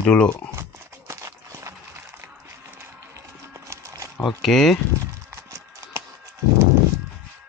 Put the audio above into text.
Dulu. Oke.